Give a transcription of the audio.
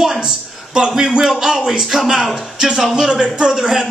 Once, but we will always come out just a little bit further ahead.